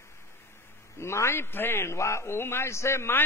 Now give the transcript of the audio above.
My friend, whom I say my